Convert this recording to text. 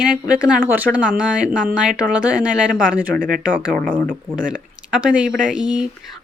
ഇങ്ങനെ വെക്കുന്നതാണ് കുറച്ചുകൂടെ നന്നായിട്ടുള്ളത് എന്നെല്ലാവരും പറഞ്ഞിട്ടുണ്ട്, വെട്ടമൊക്കെ ഉള്ളതുകൊണ്ട് കൂടുതൽ. അപ്പോൾ ഇത് ഇവിടെ ഈ